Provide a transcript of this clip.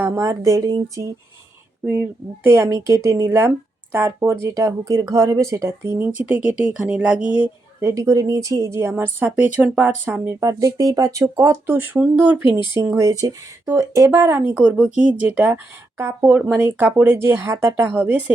আমার 1.5 ইঞ্চিতে আমি কেটে নিলাম। তারপর যেটা হুকের ঘর হবে সেটা 3 ইঞ্চিতে কেটে এখানে লাগিয়ে রেডি করে নিয়েছি। এই যে আমার পেছন পার্ট, সামনের পার্ট দেখতেই পাচ্ছ কত সুন্দর ফিনিশিং হয়েছে। তো এবার আমি করব কি, যেটা কাপড় মানে কাপড়ের যে হাতাটা হবে।